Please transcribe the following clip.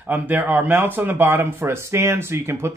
There are mounts on the bottom for a stand, so you can put